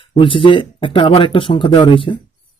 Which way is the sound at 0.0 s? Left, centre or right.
Left.